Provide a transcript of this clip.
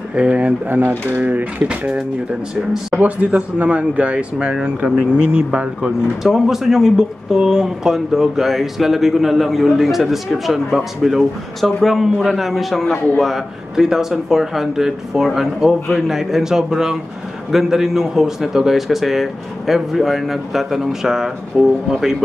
And another kitchen utensils. Tapos dito naman guys, meron kaming mini balcony. So kung gusto nyong i-book tong condo guys, lalagay ko na lang yung link sa description box below. Sobrang mura namin siyang nakuha, 3,400 for an overnight, and sobrang ganda rin nung host nito guys kasi every hour nagtatanong siya kung okay ba.